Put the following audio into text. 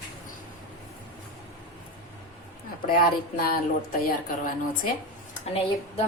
આપણે આ રીતના લોટ તૈયાર કરવાનો છે અને એકદમ.